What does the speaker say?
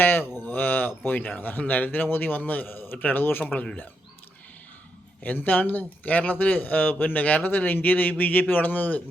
പോയിന്റാണ്. കാരണം നരേന്ദ്രമോദി വന്ന് ഇടതുപക്ഷം വളരില്ല. എന്താണ് കേരളത്തിൽ, പിന്നെ കേരളത്തിൽ ഇന്ത്യയിൽ ഈ BJP വളർന്നത്?